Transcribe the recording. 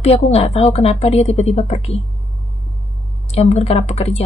Tapi aku nggak tahu kenapa dia tiba-tiba pergi. Ya mungkin karena pekerjaan.